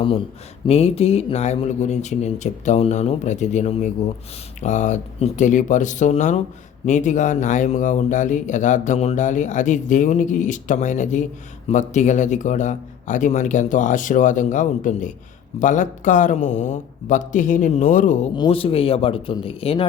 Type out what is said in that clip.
నీతి న్యాయముల గురించి నేను చెప్తా ఉన్నాను. ప్రతిదినం మీకు తెలియపరుస్తూ ఉన్నాను. నీతిగా న్యాయముగా ఉండాలి, యథార్థంగా ఉండాలి. అది దేవునికి ఇష్టమైనది, భక్తి గలది కూడా. అది మనకి ఎంతో ఆశీర్వాదంగా ఉంటుంది. బలత్కారము భక్తిహీని నోరు మూసివేయబడుతుంది. ఏనాడు.